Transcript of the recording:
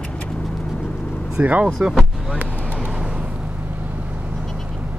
C'est rare ça. Ouais.